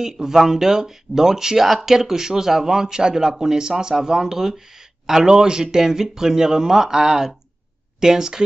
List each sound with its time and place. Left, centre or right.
0.0 s speech: centre